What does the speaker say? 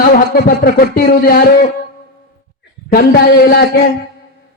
ನಾವು ಹಕ್ಕುಪತ್ರ ಕೊಟ್ಟಿರುವುದು ಯಾರು? ಕಂದಾಯ ಇಲಾಖೆ.